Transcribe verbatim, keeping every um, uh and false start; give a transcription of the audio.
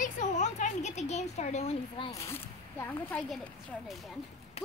Takes a long time to get the game started when he's laying. Yeah, I'm gonna try to get it started again.